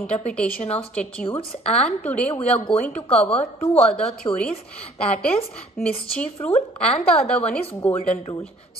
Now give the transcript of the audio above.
Interpretation of statutes, and today we are going to cover two other theories, that is mischief rule and the other one is golden rule.